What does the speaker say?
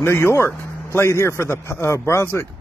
New York played here for the Brunswick.